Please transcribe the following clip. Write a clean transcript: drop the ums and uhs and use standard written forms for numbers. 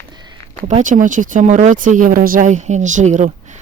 Побачимо, чи в цьому році є врожай інжиру.